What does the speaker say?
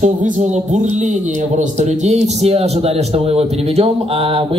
Что вызвало бурление просто людей. Все ожидали, что мы его переведем, а мы